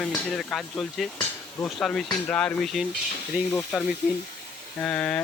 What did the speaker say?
মেশিনের কাজ চলছে, roaster machine, dryer machine, ring roaster machine.